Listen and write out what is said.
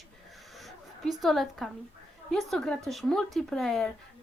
Pistoletkami. Jest to gra też multiplayer.